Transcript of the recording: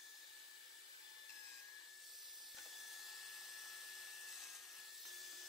(no speech)